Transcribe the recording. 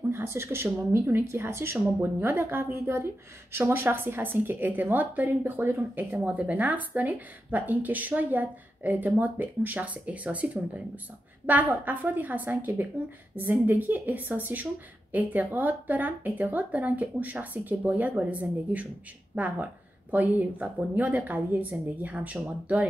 اون هستش که شما می‌دونید کی هستی، شما بنیاد قوی دارین، شما شخصی هستین که اعتماد دارین به خودتون، اعتماد به نفس دارین و اینکه شاید اعتماد به اون شخص احساسیتون دارین. دوستان، به هر حال افرادی هستن که به اون زندگی احساسیشون اعتقاد دارن که اون شخصی که باید وارد زندگیشون می‌شه. به هر حال پایه و بنیاد قوی زندگی هم شما دارین.